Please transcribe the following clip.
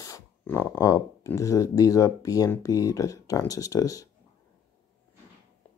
Now, these are PNP transistors.